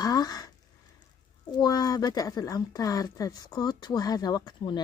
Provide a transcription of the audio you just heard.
وبدأت الأمطار تسقط، وهذا وقت مناسب.